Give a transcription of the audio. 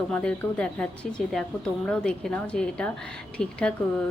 তোমাদেরকেও দেখাচ্ছি যে দেখো, তোমরাও দেখে নাও যে এটা ঠিকঠাক।